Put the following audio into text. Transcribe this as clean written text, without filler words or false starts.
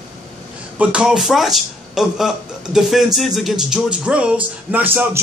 But Carl Froch defends his against George Groves, knocks out